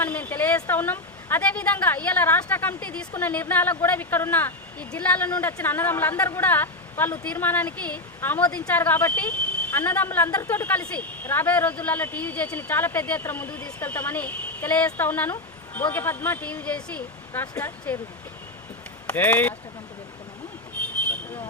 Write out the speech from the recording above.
మేము తెలియజేస్తూ ఉన్నాం. అదేవిధంగా ఇవాళ రాష్ట్ర కమిటీ తీసుకున్న నిర్ణయాలకు కూడా ఇక్కడున్న ఈ జిల్లాల నుండి వచ్చిన అన్నదమ్ములందరూ కూడా వాళ్ళు తీర్మానానికి ఆమోదించారు. కాబట్టి అన్నదమ్ములందరితో కలిసి రాబోయే రోజులలో టీయూజేసీని చాలా పెద్ద ఎత్తున ముందుకు తీసుకెళ్తామని తెలియజేస్తూ ఉన్నాను. భోగి పద్మ, టీయూజేసీ రాష్ట్ర చైర్మన్. రాష్ట్ర కమిటీ పెట్టుకున్నాము.